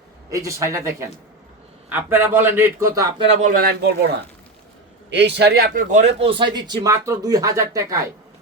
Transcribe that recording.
এই যে শাড়িটা দেখেন, আপনারা বলেন রেট কত, আপনারা বলবেন, আমি বলবো না। এই শাড়ি আপনার ঘরে পৌঁছাই দিচ্ছি মাত্র 2000 টাকায়।